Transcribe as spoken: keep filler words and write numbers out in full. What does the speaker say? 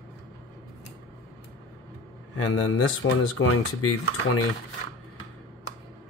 And then this one is going to be the twenty.